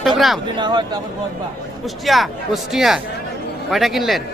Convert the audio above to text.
চট্টগ্রাম। কুষ্টিয়া। কুষ্টিয়া। কয়টা কিনলেন?